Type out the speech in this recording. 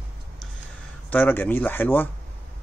طايرة جميلة حلوة.